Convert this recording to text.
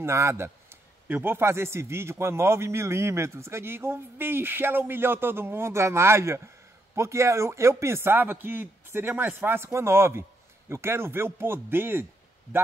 Nada. Eu vou fazer esse vídeo com a 9mm. Eu digo, vixe, ela humilhou todo mundo, a Naja. Porque eu pensava que seria mais fácil com a 9. Eu quero ver o poder da